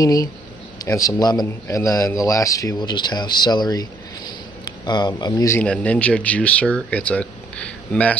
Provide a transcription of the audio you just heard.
And some lemon, and then the last few will just have celery. I'm using a Ninja juicer. It's a mass.